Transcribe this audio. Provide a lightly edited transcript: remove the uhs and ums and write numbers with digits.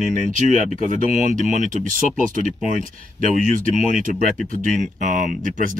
In Nigeria, because they don't want the money to be surplus to the point they will use the money to bribe people during the president.